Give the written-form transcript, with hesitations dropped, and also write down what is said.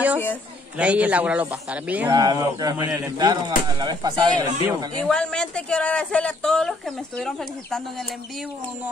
Ellos. Y ahí Laura los va a estar viendo. Como en el en vivo. La vez pasada en el en vivo. Igualmente quiero agradecerle a todos los que me estuvieron felicitando en el en vivo.